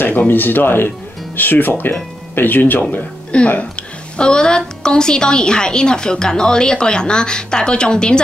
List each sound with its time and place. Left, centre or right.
0.3 s speech: left
3.3 s a woman's voice: left